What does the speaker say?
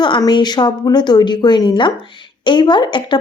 আমি সবগুলো তৈরি করে নিলাম। এইবার একটা